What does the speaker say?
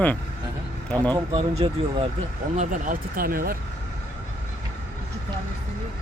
Mi? Aha. Tamam. Atom karınca diyorlardı. Onlardan 6 tane var. İki tanesini.